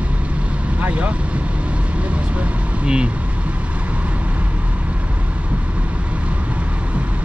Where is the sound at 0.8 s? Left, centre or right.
Right.